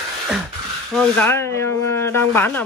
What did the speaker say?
Vâng, giá em đang bán là.